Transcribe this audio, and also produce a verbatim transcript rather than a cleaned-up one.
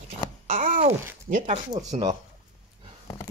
Au! Nie tak mocno.